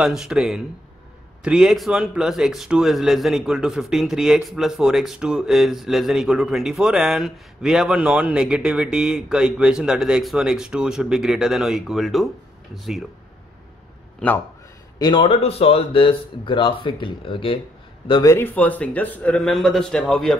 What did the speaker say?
Constraint 3x1 plus x2 is less than equal to 15, 3x plus 4x2 is less than equal to 24, and we have a non-negativity equation, that is x1 x2 should be greater than or equal to 0. Now, in order to solve this graphically, okay, the very first thing, just remember the step how we have